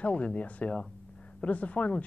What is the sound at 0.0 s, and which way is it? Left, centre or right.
Speech, left.